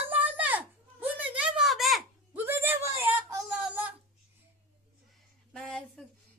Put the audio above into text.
Allah Allah. Bunda ne var be? Bunda ne var ya? Allah Allah. Ben.